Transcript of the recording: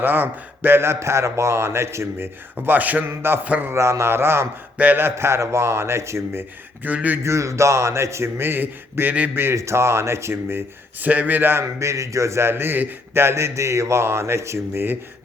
Belə pərvanə kimi, başında fırlanaram belə pərvanə kimi, gülü güldanə kimi, biri bir tanə kimi, sevirəm bir gözəli dəli divanə kimi.